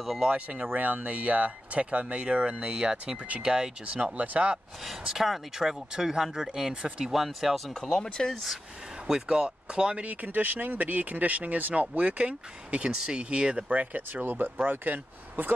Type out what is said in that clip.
The lighting around the tachometer and the temperature gauge is not lit up. It's currently travelled 251,000 kilometres. We've got climate air conditioning, but air conditioning is not working. You can see here the brackets are a little bit broken. We've got